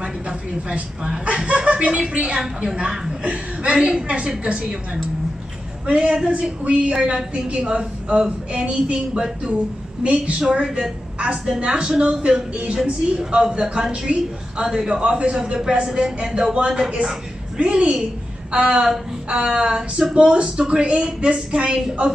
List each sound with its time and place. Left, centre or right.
0.0 s a sound: right
1.2 s a woman's voice: right
5.9 s a woman's voice: right
6.9 s a woman's voice: centre
7.3 s a woman's voice: right
10.4 s a woman's voice: centre